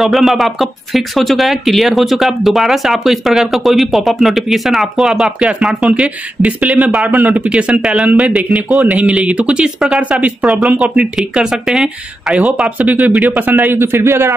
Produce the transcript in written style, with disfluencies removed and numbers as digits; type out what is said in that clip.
Problem अब आपका fix हो चुका है, क्लियर हो चुका है। अब दोबारा से आपको इस प्रकार का कोई भी पॉपअप नोटिफिकेशन आपको अब आपके स्मार्टफोन के डिस्प्ले में बार बार नोटिफिकेशन पैनल में देखने को नहीं मिलेगी। तो कुछ इस प्रकार से आप इस प्रॉब्लम को अपनी ठीक कर सकते हैं। I hope आप सभी को ये वीडियो पसंद आई होगी। फिर भी अगर